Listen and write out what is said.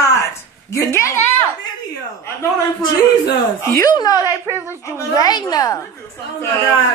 Get out! Video. I know they privileged. Jesus. You know they privileged. Do they know? Oh my God.